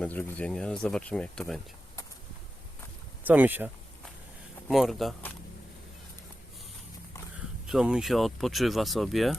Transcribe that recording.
Drugi dzień, ale zobaczymy, jak to będzie. Co misia? Morda. Co misia odpoczywa sobie.